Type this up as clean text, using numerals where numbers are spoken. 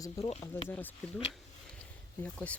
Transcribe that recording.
Зберу, але зараз піду якось.